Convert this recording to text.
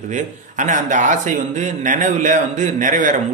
ஆனால் அந்த ஆசை வந்து நினைவில் வந்து நிறைவேற.